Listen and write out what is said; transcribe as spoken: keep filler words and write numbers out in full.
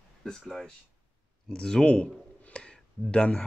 Bis gleich. So, dann